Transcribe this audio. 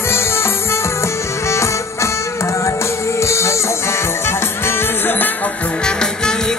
นาดีๆเขาใช้เขาปลูกพันธุ์นี้เขาปลูกไม่ดี